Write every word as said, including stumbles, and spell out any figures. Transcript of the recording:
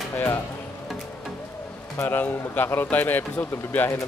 Kaya parang magkakaroon tayo ng episode ng bibiyahe ng